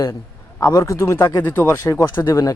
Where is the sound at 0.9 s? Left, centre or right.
Left.